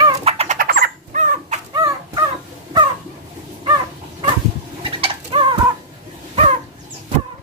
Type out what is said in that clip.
(no speech)